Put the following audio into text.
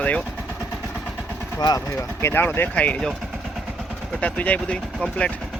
વાહ ભાઈ વાહ, કે દાણો દેખાય જો, કટાતું જાય બધું કમ્પ્લીટ.